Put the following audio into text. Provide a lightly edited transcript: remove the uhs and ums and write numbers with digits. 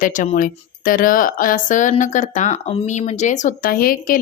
त्याच्यामुळे. तर असं न करता मी म्हणजे स्वतः हे केले.